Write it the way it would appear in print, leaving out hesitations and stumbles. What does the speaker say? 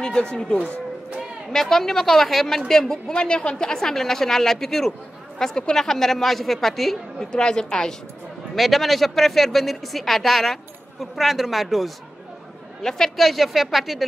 Ñu jël suñu dose. Mais comme ni ma ko waxee, man démb bu ma neexoon ci Assemblée nationale la pikiru, parce que ku ne xam ne rek moi je fais partie du troisième âge. Mais dama ne je préfère venir ici à Dara pour prendre ma dose. Le fait que je fais partie de.